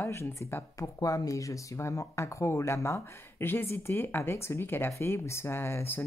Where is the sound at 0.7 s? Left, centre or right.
Left.